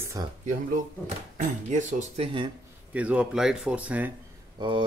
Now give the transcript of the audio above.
था कि हम लोग ये सोचते हैं कि जो अप्लाइड फोर्स हैं और।